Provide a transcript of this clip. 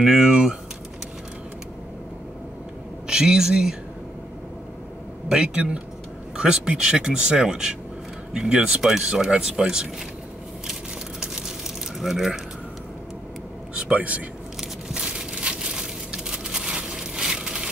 New cheesy bacon crispy chicken sandwich. You can get it spicy, so I got spicy. Right there. Spicy.